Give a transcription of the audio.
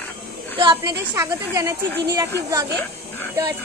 তো আপনাদের স্বাগত জানাচ্ছি জিনি রাখি ব্লগে। তো।